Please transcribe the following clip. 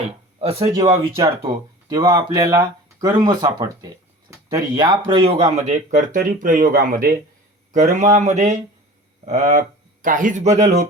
असं जेव्हा विचारतो तेव्हा आपल्याला कर्म सापडते. तर या प्रयोगामध्ये, कर्तरी प्रयोगामध्ये कर्मामध्ये काहीच बदल होत.